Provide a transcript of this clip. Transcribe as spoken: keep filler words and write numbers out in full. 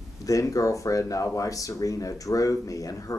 Then girlfriend, now wife Serena, drove me in her